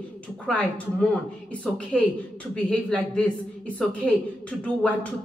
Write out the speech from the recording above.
To cry, to mourn. It's okay to behave like this. It's okay to do 1, 2,